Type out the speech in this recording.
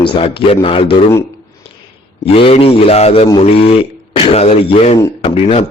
சாக்கியர் நாள்தோறும் ஏணி இல்லாத மொழியே. அதில் ஏன் அப்படின்னா